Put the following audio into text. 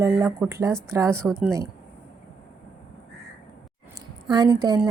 मुलांना कुठलाच त्रास होत नाही आणि त्यांना.